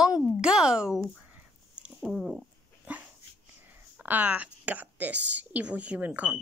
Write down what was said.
Go! Ooh. Ah, got this. Evil human can't.